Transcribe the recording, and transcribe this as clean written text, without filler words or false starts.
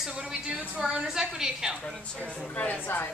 So what do we do to our owner's equity account? Credit side. Credit side.